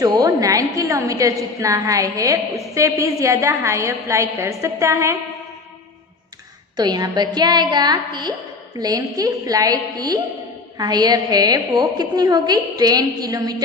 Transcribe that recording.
जो 9 किलोमीटर जितना हाई है उससे भी ज़्यादा हायर फ्लाई कर सकता है। तो यहाँ पर क्या आएगा कि प्लेन की फ्लाइट की हायर है वो कितनी होगी? 10 किलोमीटर।